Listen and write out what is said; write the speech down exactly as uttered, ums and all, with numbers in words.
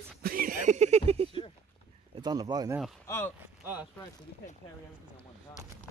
Sure. It's on the vlog now. Oh, oh, that's right. So we can't carry everything at one time.